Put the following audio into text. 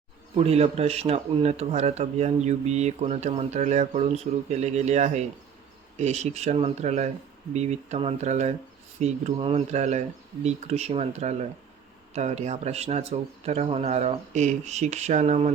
पुढील प्रश्न, उन्नत भारत अभियान UBA कोणत्या मंत्रालयाकडून सुरू केले गेले आहे? ए शिक्षण मंत्रालय, बी वित्त मंत्रालय, सी गृह मंत्रालय, डी कृषी मंत्रालय. तर या प्रश्नाचं उत्तर होणार ए शिक्षण.